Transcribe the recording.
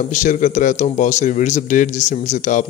पे शेयर करता रहता हूँ बहुत सारी वीडियोस अपडेट जिससे मिल सकता है आप।